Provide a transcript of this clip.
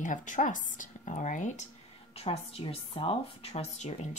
You have trust, all right? Trust yourself, trust your